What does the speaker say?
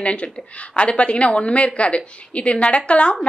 என்னன்னு சொல்லிட்டு. அது பார்த்தீங்கன்னா ஒன்றுமே இருக்காது. இது நடக்கலாம்.